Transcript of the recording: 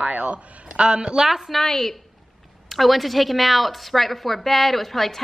Last night, I went to take him out right before bed. It was probably 10